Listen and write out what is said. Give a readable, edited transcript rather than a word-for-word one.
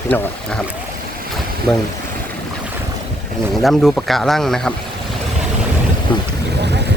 พี่น้องนะครับ เบิ่ง ดำดูปะการังนะครับ